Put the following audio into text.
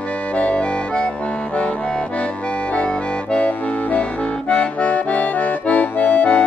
(no speech)